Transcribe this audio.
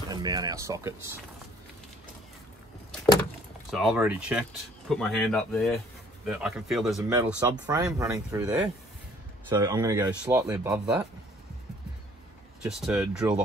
And mount our sockets. So I've already checked, put my hand up there, that I can feel there's a metal subframe running through there. So I'm going to go slightly above that just to drill the